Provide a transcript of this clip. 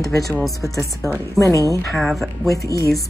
Individuals with disabilities. Many have, with ease,